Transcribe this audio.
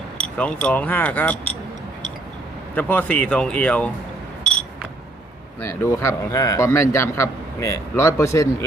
225ครับ เฉพาะ4 2เอียว นี่ดูครับ 25 ความแม่นยำครับ เนี่ย 100%